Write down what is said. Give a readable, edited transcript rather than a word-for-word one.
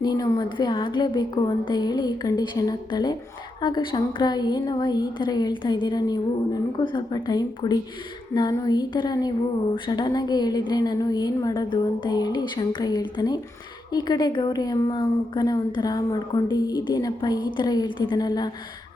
ನೀನು ಮದುವೆ ಆಗಲೇಬೇಕು ಅಂತ ಹೇಳಿ ಕಂಡೀಷನ್ ಹಾಕ್ತಾಳೆ. ಆಗ ಶಂಕರ, ಏನವ್ವ ಈ ಥರ ಹೇಳ್ತಾ ಇದ್ದೀರಾ ನೀವು, ನನಗೂ ಸ್ವಲ್ಪ ಟೈಮ್ ಕೊಡಿ, ನಾನು ಈ ಥರ ನೀವು ಸಡನ್ನಾಗಿ ಹೇಳಿದರೆ ನಾನು ಏನು ಮಾಡೋದು ಅಂತ ಹೇಳಿ ಶಂಕರ ಹೇಳ್ತಾನೆ. ಈ ಕಡೆ ಗೌರಿ ಅಮ್ಮ ಮುಖನ ಒಂಥರ ಮಾಡ್ಕೊಂಡು, ಇದೇನಪ್ಪ ಈ ಥರ ಹೇಳ್ತಿದ್ದಾನಲ್ಲ.